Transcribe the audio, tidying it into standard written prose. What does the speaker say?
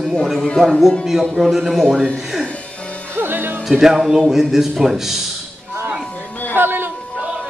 Morning when God woke me up early in the morning to download in this place. Hallelujah.